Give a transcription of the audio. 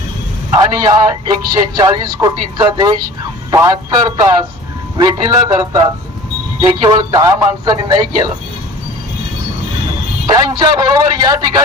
आणि या 140 कोटींचा देश 72 तास वेठीला धरतात. हे केवळ 10 माणसांनी नाही केलं. त्यांच्या बरोबर या ठिकाणी.